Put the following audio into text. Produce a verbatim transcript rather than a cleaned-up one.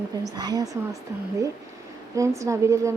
Friends, ఆయాసం వస్తుంది. Friends, నా వీడియోలు.